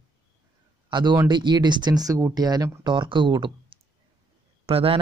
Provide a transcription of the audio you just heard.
അതുകൊണ്ട് ഈ distance കൂട്ടിയാലും torque കൂടും. പ്രധാന.